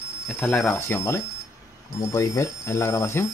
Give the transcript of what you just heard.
Esta es la grabación, ¿vale? Como podéis ver, es la grabación.